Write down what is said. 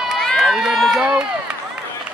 Are we letting it go?